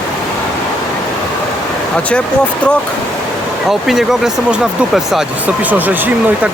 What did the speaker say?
A ciepło w trok? A opinie gogle sobie można w dupę wsadzić, co piszą, że zimno i tak.